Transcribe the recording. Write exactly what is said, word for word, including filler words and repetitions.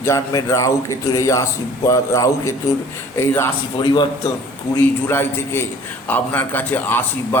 জানবেন রাহু কেতুর এই আশীর্বাদ, রাহু কেতুর এই রাশি পরিবর্তন কুড়ি জুলাই থেকে আপনার কাছে আশীর্বাদ।